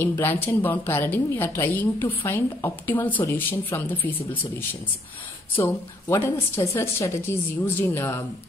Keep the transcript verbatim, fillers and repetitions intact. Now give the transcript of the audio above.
In branch and bound paradigm, we are trying to find optimal solution from the feasible solutions. So what are the search strategies used in uh,